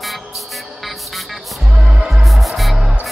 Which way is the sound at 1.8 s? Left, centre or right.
Centre.